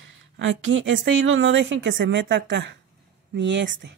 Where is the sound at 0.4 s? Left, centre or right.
Right.